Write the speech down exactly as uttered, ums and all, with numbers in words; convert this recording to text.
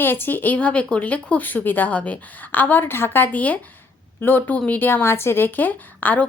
নিয়েছি, এইভাবে করলে খুব সুবিধা হবে। আবার ঢাকা দিয়ে low to medium আঁচে রেখে আরও।